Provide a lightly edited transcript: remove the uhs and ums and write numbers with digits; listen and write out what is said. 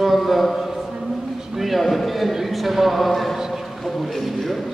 Şu anda dünyadaki en büyük semahane kabul ediliyor.